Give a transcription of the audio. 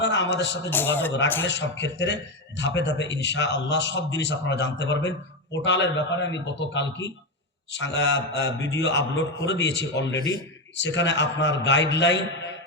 আমাদের সাথে যোগাযোগ রাখলে সব ক্ষেত্রে ধাপে ধাপে ইনশাআল্লাহ সব জিনিস আপনারা জানতে পারবেন। পোর্টালের ব্যাপারে আমি গতকালকে ভিডিও আপলোড করে দিয়েছি অলরেডি। সেখানে আপনার গাইডলাইন,